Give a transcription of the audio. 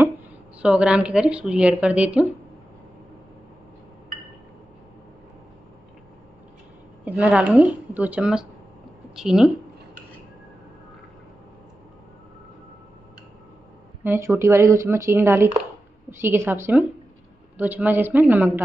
100 ग्राम के करीब सूजी ऐड कर देती हूँ। इसमें डालूँगी 2 चम्मच चीनी। मैंने छोटी वाली 2 चम्मच चीनी डाली थी, उसी के हिसाब से मैं 2 चम्मच इसमें नमक डाल।